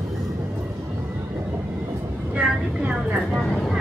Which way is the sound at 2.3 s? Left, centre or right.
Centre.